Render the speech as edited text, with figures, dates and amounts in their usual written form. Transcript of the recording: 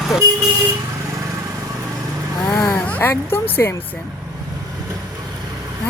তো। হ্যাঁ, একদম সেম সেম।